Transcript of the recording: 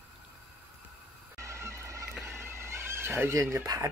자, 이제